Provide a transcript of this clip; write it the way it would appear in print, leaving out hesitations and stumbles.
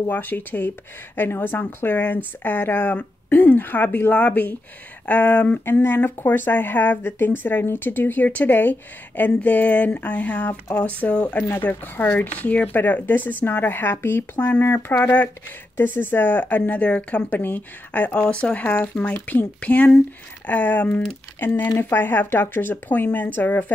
Washi tape, and it was on clearance at Hobby Lobby. And then of course I have the things that I need to do here today. And then I have also another card here, but this is not a Happy Planner product. This is another company. I also have my pink pen. And then if I have doctor's appointments or if